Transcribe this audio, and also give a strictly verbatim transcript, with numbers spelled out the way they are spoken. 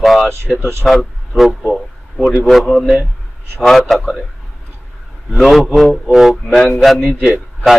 বা শ্বেতসার দ্রব্য পরিবহনে সহায়তা করে। লৌহ ও ম্যাঙ্গানিজের।